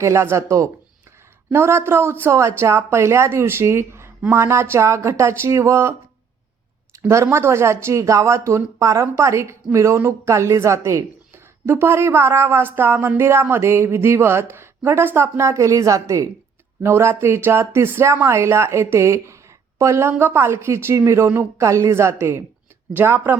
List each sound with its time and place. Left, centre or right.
0.0 s speech: right
7.1 s speech: right
16.8 s speech: right
23.0 s speech: right